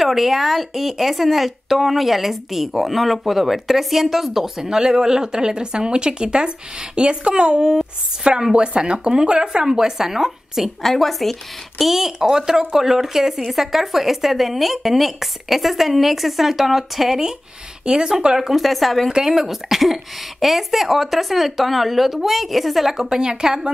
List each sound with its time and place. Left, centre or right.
0.0 s speech: centre
10.8 s speech: centre
11.8 s speech: centre
17.8 s speech: centre
18.5 s speech: centre
19.0 s speech: centre